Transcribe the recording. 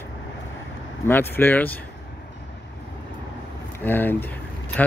Matte flares, and it has.